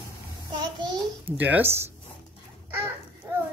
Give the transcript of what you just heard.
Daddy? Yes?